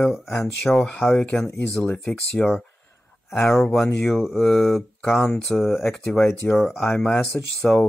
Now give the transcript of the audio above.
And show how you can easily fix your error when you can't activate your iMessage. So.